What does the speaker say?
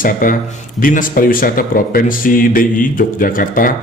Dinas Pariwisata Provinsi DI Yogyakarta.